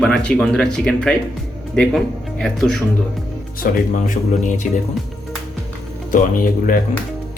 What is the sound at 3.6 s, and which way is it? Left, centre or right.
Speech, left.